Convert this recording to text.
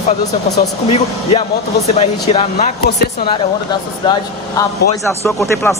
Fazer o seu consórcio comigo e a moto você vai retirar na concessionária Honda da sua cidade após a sua contemplação.